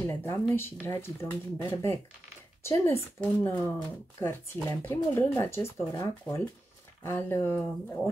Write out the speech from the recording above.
Doamne și dragii domni din Berbec. Ce ne spun cărțile? În primul rând, acest oracol al